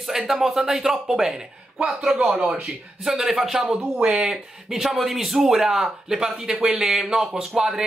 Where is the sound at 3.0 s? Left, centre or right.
Centre.